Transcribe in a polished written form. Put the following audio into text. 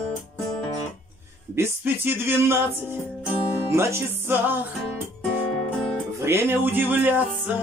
Без пяти 12 на часах, время удивляться.